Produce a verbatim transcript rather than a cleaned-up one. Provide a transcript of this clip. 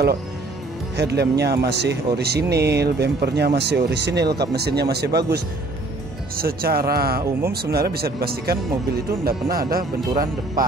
Kalau headlampnya masih orisinil, bumpernya masih orisinil, kap mesinnya masih bagus, secara umum sebenarnya bisa dipastikan mobil itu tidak pernah ada benturan depan.